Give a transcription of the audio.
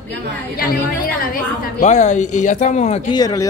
Ya le va a venir a la vez también. Vaya, y ya estamos aquí en realidad.